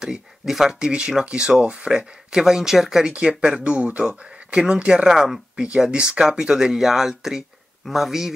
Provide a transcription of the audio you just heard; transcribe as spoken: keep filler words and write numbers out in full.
Di farti vicino a chi soffre, che vai in cerca di chi è perduto, che non ti arrampichi a discapito degli altri, ma vivi.